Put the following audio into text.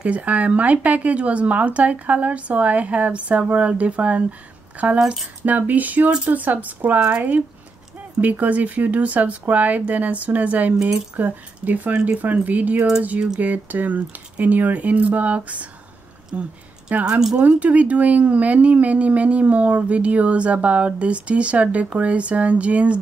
My package was multicolored, so I have several different colors. Now be sure to subscribe, because if you do subscribe, then as soon as I make different, different videos, you get in your inbox. Now I'm going to be doing many, many, many more videos about this t-shirt decoration, jeans.